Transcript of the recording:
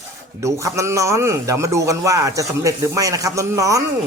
ดูครับน้อนๆเดี๋ยวมาดูกันว่าจะสำเร็จหรือไม่นะครับน้อนๆ